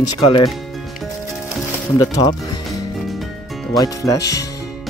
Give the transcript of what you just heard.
Color from the top, the white flesh.